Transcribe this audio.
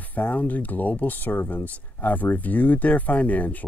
Founded Global Servants. I've reviewed their financials.